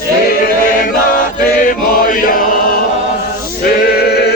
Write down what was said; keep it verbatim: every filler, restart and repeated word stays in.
Сивина ти моя.